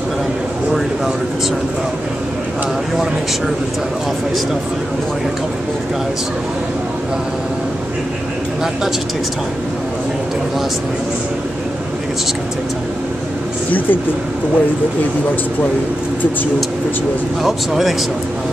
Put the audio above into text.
That I'm worried about or concerned about. You want to make sure that off-ice stuff, you want to get comfortable with guys, and that just takes time. It didn't last night. I think it's just going to take time. Do you think that the way that AV likes to play fits you as? I hope so. I think so.